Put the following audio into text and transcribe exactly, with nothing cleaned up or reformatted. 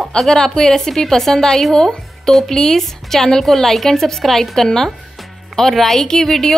अगर आपको ये रेसिपी पसंद आई हो तो प्लीज़ चैनल को like and subscribe करना और राई की वीडियो।